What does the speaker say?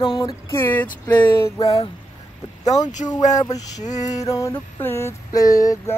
On the kids' playground, but don't you ever shit on the kids' playground.